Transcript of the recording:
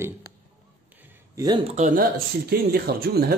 إذا بقانا السلكين اللي خرجوا من هذا.